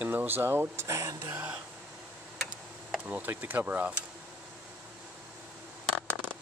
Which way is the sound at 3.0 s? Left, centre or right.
Right.